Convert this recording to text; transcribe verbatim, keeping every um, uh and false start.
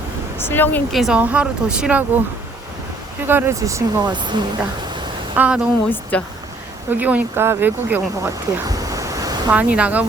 신령님께서 하루 더 쉬라고 휴가를 주신 것 같습니다. 아, 너무 멋있죠? 여기 오니까 외국에 온 것 같아요. 많이 나가.